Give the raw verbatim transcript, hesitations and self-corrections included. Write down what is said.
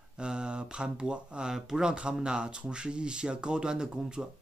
呃盘剥啊，不让他们呢从事一些高端的工作。